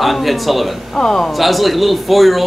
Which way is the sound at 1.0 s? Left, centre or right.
Centre.